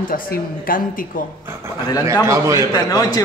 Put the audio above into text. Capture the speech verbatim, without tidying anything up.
Así un cántico. Adelantamos que esta noche.